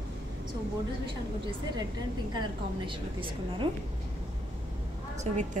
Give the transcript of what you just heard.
So borders విషయానికి వచ్చేసి red and pink colour కాంబినేషన్లో తీసుకున్నారు. So with